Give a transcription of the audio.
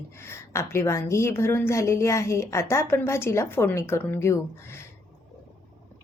आपली वांगीही भरून झालेली आहे. आता आपण भाजीला फोडणी करून घेऊ.